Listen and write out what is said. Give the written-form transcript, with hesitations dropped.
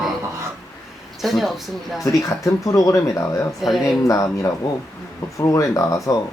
전혀 없습니다. 둘이 같은 프로그램에 나와요. 살림남이라고 그 프로그램 나와서.